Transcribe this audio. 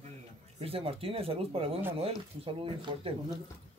Cristian Martínez, saludos para el buen Manuel. Un saludo bien fuerte.